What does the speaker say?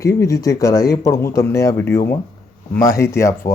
કેવી રીતે કરાય એ પણ હું તમને આ વિડીયોમાં માહિતી આપવા.